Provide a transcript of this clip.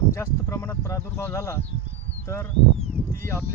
जास्त प्रमाणात प्रादुर्भाव झाला तर ती आपल्या.